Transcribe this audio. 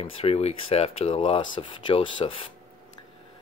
3 weeks after the loss of Joseph.